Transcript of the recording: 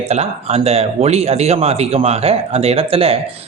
ஏற்றலாம். அந்த ஒளி அதிகமாக அதிகமாக அந்த இடத்துல.